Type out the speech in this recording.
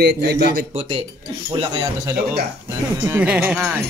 Ay bakit puti? Pula kaya to sa loob? Abangan.